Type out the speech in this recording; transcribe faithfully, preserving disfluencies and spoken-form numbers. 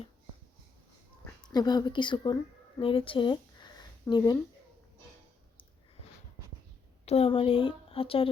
এভাবে কিছুক্ষণ নেড়ে ছেড়ে নেবেন। তো আমার এই আচার।